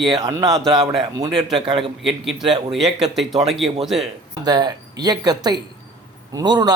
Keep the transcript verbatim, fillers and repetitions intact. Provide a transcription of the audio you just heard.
அண்ணா திராவிட முன்னேற்ற கழகம் என்கின்ற ஒரு இயக்கத்தை தொடங்கிய போது அந்த இயக்கத்தை நூறு.